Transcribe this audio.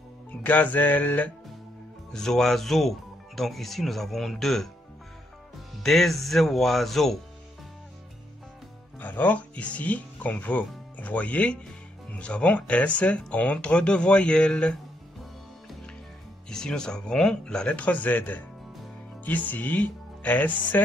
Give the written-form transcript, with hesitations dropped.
Gazelle, oiseaux. Donc ici nous avons deux. Des oiseaux. Alors ici, comme vous voyez, nous avons S entre deux voyelles. Ici nous avons la lettre Z. Ici, S.